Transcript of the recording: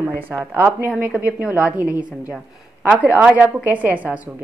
हमारे साथ, आपने हमें कभी अपनी औलाद ही नहीं समझा, आखिर आज आपको कैसे एहसास हो गया?